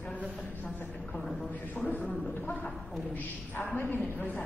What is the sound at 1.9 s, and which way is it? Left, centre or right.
Speech, left.